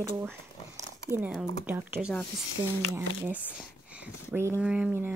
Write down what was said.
Little, you know, doctor's office thing. You have this waiting room.